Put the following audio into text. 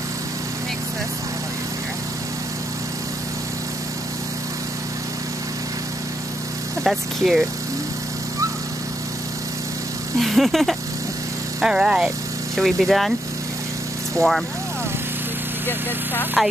Makes this a little easier. That's cute. All right. Should we be done? It's warm. Oh, did you get good stuff? I